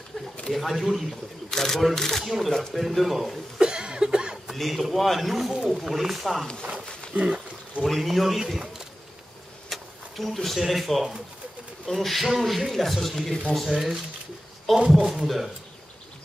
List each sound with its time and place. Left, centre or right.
0.5 s a man's voice: centre
1.5 s speech: centre
2.2 s a man's voice: centre
3.5 s a sound: right
4.5 s a man's voice: centre
6.4 s speech: left
6.7 s a sound: right
7.8 s a man's voice: centre
9.7 s a man's voice: centre